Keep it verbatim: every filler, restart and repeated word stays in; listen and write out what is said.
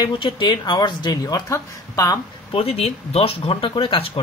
হচ্ছে ten hours daily, অর্থাৎ pump প্রতিদিন দশ ঘন্টা করে কাজ করে।